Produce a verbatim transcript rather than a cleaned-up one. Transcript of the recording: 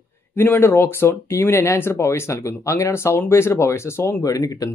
ഇതിനുവേണ്ടി റോക്സോൺ ടീമിന് enhancer powers നൽകുന്നു. അങ്ങനെയാണ് sound based powers song ബേർഡിന് കിട്ടുന്നത്.